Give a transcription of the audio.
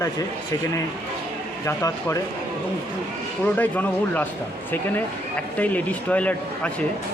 আছে, সেখানে যাতায়াত করে এবং পুরোটাই জনবহুল রাস্তা। সেখানে একটাই লেডিস টয়লেট আছে।